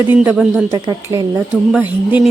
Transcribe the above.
ಬಂದಂಥ ಕಟ್ಲೆ ಎಲ್ಲ ತುಂಬ ಹಿಂದಿನ.